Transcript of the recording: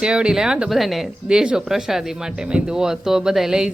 શેવડી લેવા તો બધાને દેજો પ્રસાદી માટે. મેં કીધું ઓ તો બધા લઈ.